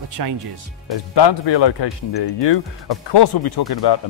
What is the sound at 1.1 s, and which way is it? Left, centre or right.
A man's voice, left.